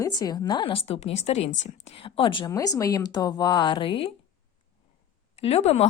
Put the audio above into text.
На наступній сторінці. Отже, ми з моїм товари любимо.